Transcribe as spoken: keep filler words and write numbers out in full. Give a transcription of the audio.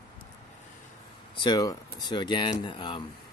So, so again, um,